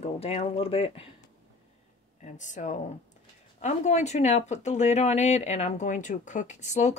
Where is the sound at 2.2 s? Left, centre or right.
Left.